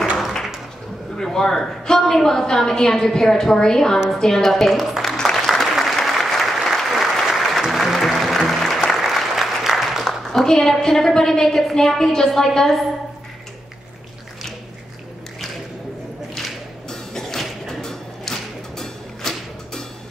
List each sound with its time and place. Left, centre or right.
1.1 s a woman's voice: centre
4.6 s speech: centre
5.3 s applause: centre
10.0 s a woman's voice: centre
16.3 s music: centre